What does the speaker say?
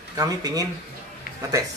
Kami pingin ngetes.